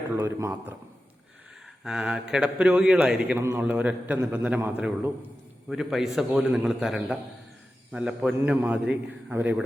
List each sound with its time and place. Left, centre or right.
0.2 s a man's voice: right
1.8 s a man's voice: centre
3.3 s a man's voice: right
3.6 s a man's voice: centre
5.7 s a man's voice: centre
6.3 s a man's voice: centre
7.9 s a man's voice: centre